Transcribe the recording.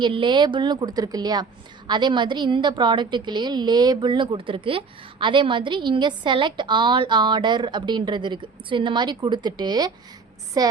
இங்கே லேபிள்னு கொடுத்துருக்கு இல்லையா, அதே மாதிரி இந்த ப்ராடக்ட்டுக்குள்ளேயும் லேபிள்னு கொடுத்துருக்கு. அதே மாதிரி இங்கே select all order அப்படின்றது இருக்குது. ஸோ இந்த மாதிரி கொடுத்துட்டு.